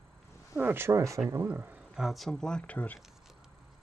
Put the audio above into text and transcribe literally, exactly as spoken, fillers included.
I'm gonna try a thing. I'm gonna add some black to it.